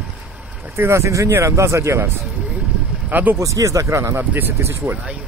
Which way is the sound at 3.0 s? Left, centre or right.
Right.